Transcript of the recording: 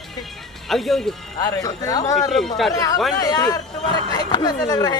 આવી ગયો, આવી ગયો. हाँ, रेडी। Start, 1 2 3। तुम्हारा काहे को पैसे लग रहा है?